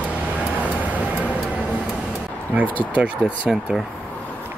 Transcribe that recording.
I have to touch that center.